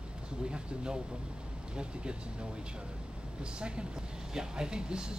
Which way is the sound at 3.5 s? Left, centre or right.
Right.